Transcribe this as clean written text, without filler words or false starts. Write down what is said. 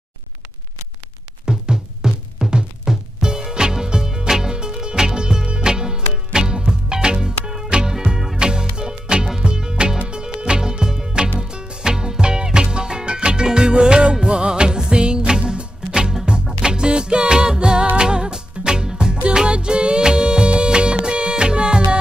We were waltzing together to a dreaming melody.